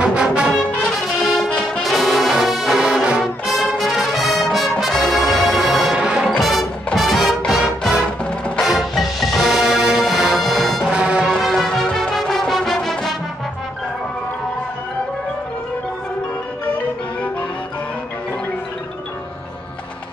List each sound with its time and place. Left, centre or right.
0.0 s music: centre
1.5 s brass instrument: centre
6.4 s music: centre
10.9 s music: centre
11.2 s music: centre
16.6 s music: left